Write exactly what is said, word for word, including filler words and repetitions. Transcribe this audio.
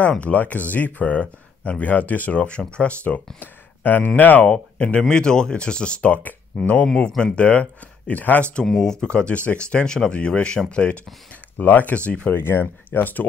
Like a zipper, and we had this eruption presto. And now in the middle it is stuck, no movement there. It has to move because this extension of the Eurasian plate, like a zipper again, it has to.